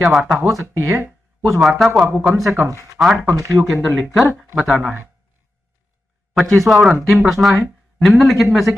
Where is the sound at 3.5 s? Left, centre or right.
Centre.